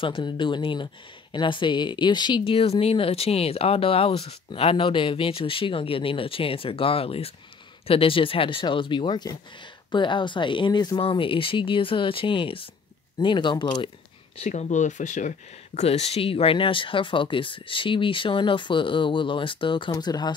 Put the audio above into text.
Something to do with Nina. And I said, if she gives Nina a chance, although I know that eventually she gonna give Nina a chance regardless, because that's just how the shows be working. But I was like, in this moment, if she gives her a chance, Nina gonna blow it. She gonna blow it for sure. Because she, right now, her focus, she be showing up for Willow and stuff, coming to the hospital.